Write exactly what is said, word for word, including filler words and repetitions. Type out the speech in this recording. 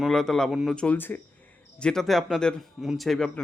বনলতা লাবণ্য চলছে, যেটাতে আপনাদের মন চাইবে আপনারা।